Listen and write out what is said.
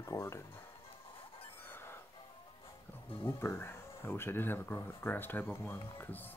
Gordon. A Wooper. I wish I did have a grass type Pokemon, because